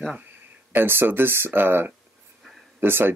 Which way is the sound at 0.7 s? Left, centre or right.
Right.